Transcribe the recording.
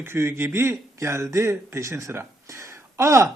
Gibi geldi peşin sıra. A.